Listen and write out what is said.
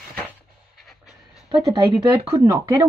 But the baby bird could not get